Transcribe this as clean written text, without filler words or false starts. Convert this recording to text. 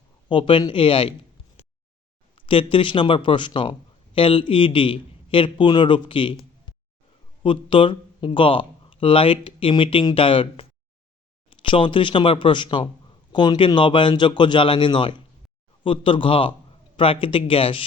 Open AI. 33 নম্বর প্রশ্ন, LED এর পূর্ণরূপ কি? উত্তর গ, light emitting diode. 34 নম্বর প্রশ্ন, কোনটি নবায়নযোগ্য জ্বালানি নয়? উত্তর ঘ, প্রাকৃতিক গ্যাস।